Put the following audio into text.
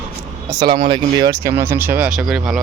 আসসালামু আলাইকুম ভিউয়ার্স, কেমন আছেন সবাই? আশা করি ভালো।